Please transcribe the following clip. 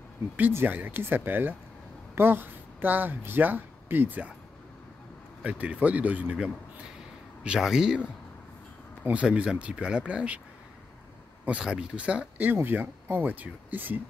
Une pizzeria qui s'appelle Porta Via Pizza. Le téléphone est dans une demi-heure. J'arrive, on s'amuse un petit peu à la plage, on se rhabille tout ça et on vient en voiture ici.